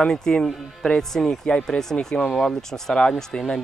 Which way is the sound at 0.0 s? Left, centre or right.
Centre.